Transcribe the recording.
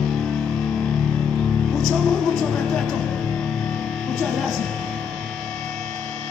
Mucho amor, mucho respeto. Muchas gracias.